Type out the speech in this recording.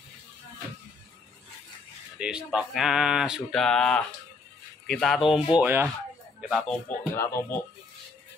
Jadi stoknya sudah kita tumpuk ya. Kita tumpuk, kita tumpuk.